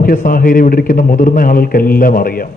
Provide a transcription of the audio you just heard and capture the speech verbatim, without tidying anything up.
സാഹചര്യം ഇവിടെ ഇരിക്കുന്ന മുതിർന്ന ആളുകൾക്കെല്ലാം അറിയാം.